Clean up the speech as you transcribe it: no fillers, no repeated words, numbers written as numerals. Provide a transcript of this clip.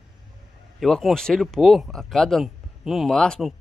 Eu aconselho pôr a cada, no máximo,